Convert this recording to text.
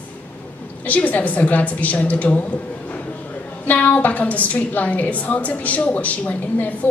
And she was never so glad to be shown the door. Now, back under streetlight, it's hard to be sure what she went in there for.